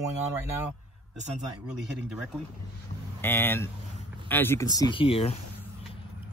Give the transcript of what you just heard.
Going on right now, the sun's not really hitting directly. And as you can see here,